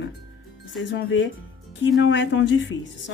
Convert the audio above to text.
Vocês vão ver que não é tão difícil. Só